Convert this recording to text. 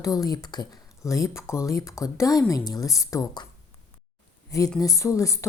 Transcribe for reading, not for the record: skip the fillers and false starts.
До липки: "Липко, липко, дай мені листок. Віднесу листок.